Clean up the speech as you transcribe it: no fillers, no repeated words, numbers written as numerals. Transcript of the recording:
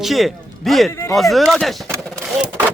2, 1, hazır, ateş.